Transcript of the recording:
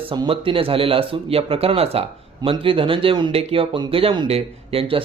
संमतीने झालेला असून या प्रकरणाचा मंत्री धनंजय मुंडे किंवा पंकजा मुंडे यांच्या.